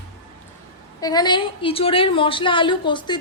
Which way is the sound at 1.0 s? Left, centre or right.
Centre.